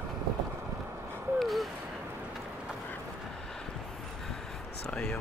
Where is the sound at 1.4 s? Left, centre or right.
Centre.